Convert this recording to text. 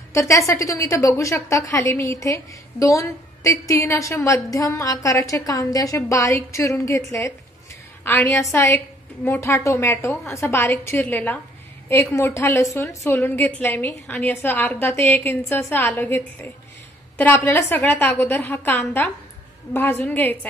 तर त्यासाठी तुम्ही इथे बघू शकता, खाली मी इथे 2 ते 3 असे मध्यम आकाराचे कांदे असे बारीक चिरून घेतले आहेत आणि असा एक मोठा टोमॅटो असा बारीक चिरलेला, एक मोठा लसूण सोलून घेतलाय मी आणि असं अर्धा ते 1 इंच असं आलं घेतलंय. तर आपल्याला सगळ्यात अगोदर हा कांदा भाजून घ्यायचा.